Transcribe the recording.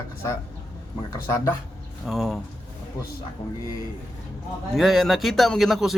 Sa mga karsada. Oo. Tapos akong gi Yeah, nakita mo gid nako si.